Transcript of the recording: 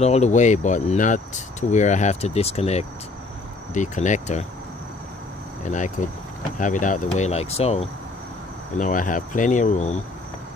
All the way, but not to where I have to disconnect the connector, and I could have it out the way like so. And now I have plenty of room.